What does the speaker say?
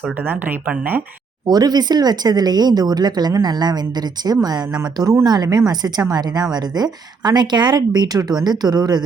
சொல்லிட்டு தான் ட்ரை பண்ணேன். ஒரு விசில் வச்சதுலேயே இந்த உருளைக்கிழங்கு நல்லா வெந்துருச்சு. நம்ம துருவுனாலுமே மசிச்ச மாதிரி தான் வருது. ஆனால் கேரட் பீட்ரூட் வந்து துருவுறது.